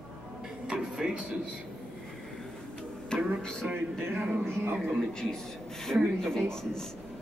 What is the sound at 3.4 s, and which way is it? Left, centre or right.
Speech, centre.